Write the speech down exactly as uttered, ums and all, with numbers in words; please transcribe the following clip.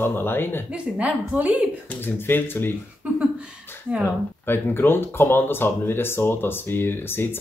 Alleine. Wir sind einfach so lieb. Wir sind viel zu lieb. Ja. Genau. Bei den Grundkommandos haben wir es so, dass wir Sitz,